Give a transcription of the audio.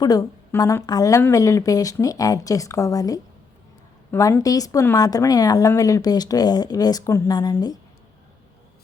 ఇప్పుడు మనం అల్లం వెల్లుల్లి పేస్ట్ని యాడ్ చేసుకోవాలి. 1 టీ స్పూన్ మాత్రమే నేను అల్లం వెల్లుల్లి పేస్ట్ వేసుకుంటున్నానండి.